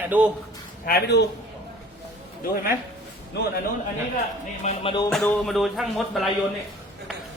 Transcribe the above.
ดูถ่ายไปดู ดูเห็นไหมนู่นอันนู้นอันนี้ก็นี่มาดูช่างมดบรายนเนี่ย